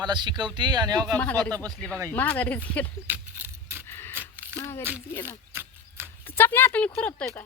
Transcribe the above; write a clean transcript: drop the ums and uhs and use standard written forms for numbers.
मला शिकवती आणि अवघा स्वतः बसली बघा इथे. माघारीच गेला, माघारीच गेला. तू चपण्या हाताने खुरपतोय काय?